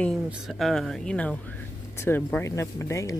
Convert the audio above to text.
Seems, you know, to brighten up my day a